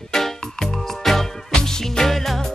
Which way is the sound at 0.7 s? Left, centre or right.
Centre.